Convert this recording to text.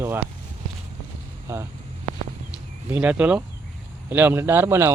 વાહ, હા, ભીંડા તો લો, એટલે અમને દાળ બનાવવા.